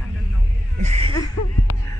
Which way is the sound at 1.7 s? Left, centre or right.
Left.